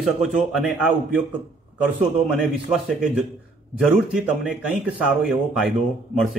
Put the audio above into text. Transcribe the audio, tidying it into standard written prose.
શકો છો અને આ ઉપયોગ કરશો તો મને વિશ્વાસ છે કે જરૂરથી તમને કંઈક સારો એવો ફાયદો મળશે.